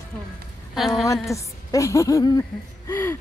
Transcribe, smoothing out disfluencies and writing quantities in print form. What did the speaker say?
I want to Spain.